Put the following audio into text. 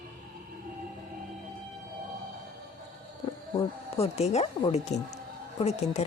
పూర్తిగా ఉడికింది. ఉడికిన.